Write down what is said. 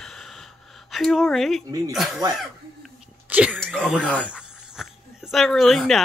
Are you all right? It made me sweat. Oh my god. Is that really